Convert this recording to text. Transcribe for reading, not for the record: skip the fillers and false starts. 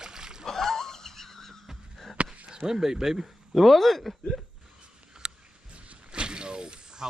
Swim bait, baby. Was it? Yeah. You know, how